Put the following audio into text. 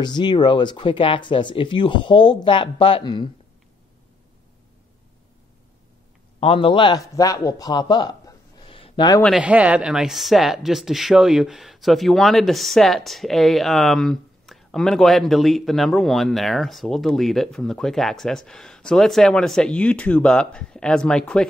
0 as quick access. If you hold that button on the left, that will pop up. Now I went ahead and I set, just to show you. So if you wanted to set a, I'm going to go ahead and delete the number 1 there. So we'll delete it from the quick access. So let's say I want to set YouTube up as my quick